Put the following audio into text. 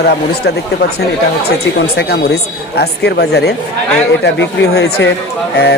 মরিচটা দেখতে পাচ্ছেন, এটা হচ্ছে চিকন সেকা মরিচ। আজকের বাজারে এটা বিক্রি হয়েছে।